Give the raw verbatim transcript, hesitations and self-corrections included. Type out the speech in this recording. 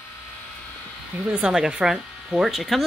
You can put this on like a front porch. It comes